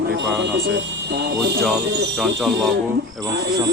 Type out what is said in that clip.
দীপায়ন আছে, উজ্জ্বল, চঞ্চল বাবু এবং সুশান্ত।